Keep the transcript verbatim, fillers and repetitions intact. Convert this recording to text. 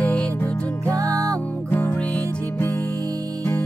Nutun kam kuri dibi.